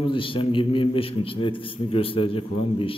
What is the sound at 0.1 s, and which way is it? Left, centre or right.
A man's voice, left.